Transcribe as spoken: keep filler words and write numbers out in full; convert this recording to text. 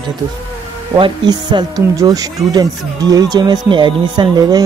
है दोस्तों। और इस साल तुम जो students B H M S में एडमिशन ले रहे।